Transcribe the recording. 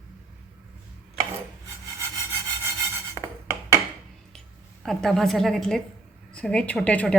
आता भाजायला घेतलेत सगळे छोट्या छोट्या.